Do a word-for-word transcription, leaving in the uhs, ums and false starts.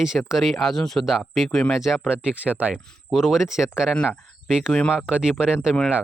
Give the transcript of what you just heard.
शेतकरी अजूनसुद्धा पीक विम्याच्या प्रतीक्षेत आहे. उर्वरित शेतकऱ्यांना पीक विमा कधीपर्यंत मिळणार?